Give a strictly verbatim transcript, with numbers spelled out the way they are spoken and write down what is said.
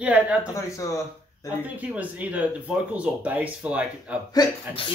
Yeah, I, I thought he saw. I think he was either the vocals or bass for like a, an